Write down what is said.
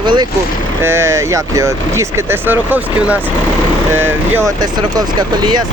Велику, як його, диски Т-40 у нас, в нього Т-40 колія.